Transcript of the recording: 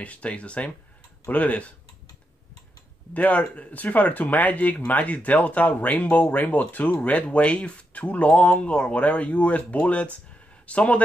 Stays the same. But look at this. There are Street Fighter 2 Magic, Magic Delta, Rainbow, Rainbow 2, Red Wave, Too Long, or whatever, US Bullets. Some of